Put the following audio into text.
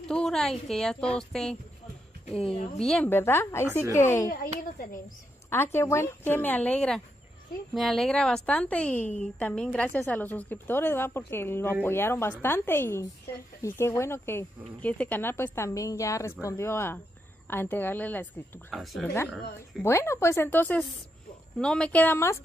Y que ya todo esté bien, ¿verdad? Ahí sí que... Ahí lo tenemos. Ah, qué bueno, que me alegra. Sí. Me alegra bastante y también gracias a los suscriptores, ¿va? Porque lo apoyaron bastante y qué bueno que este canal pues también ya respondió a entregarle la escritura, ¿verdad? Bueno, pues entonces no me queda más.